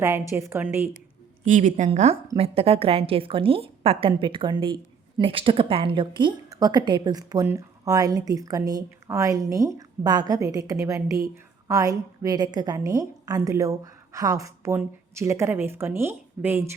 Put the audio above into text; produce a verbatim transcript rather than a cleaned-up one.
Grind చేసుకోండి. ఈ విధంగా మెత్తగా గ్రైండ్ చేసుకొని పక్కన పెట్టుకోండి. నెక్స్ట్ ఒక ప్యాన్లోకి ఒక టేబుల్ స్పూన్ ఆయిల్ని తీసుకొని ఆయిల్ని బాగా వేడెక్కనివ్వండి. ఆయిల్ వేడెక్కగానే అందులో హాఫ్ స్పూన్ జీలకర్ర వేసుకొని వేయించు.